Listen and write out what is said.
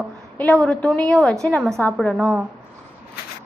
இல்லை ஒரு துணியோ வச்சு நம்ம சாப்பிடணும்.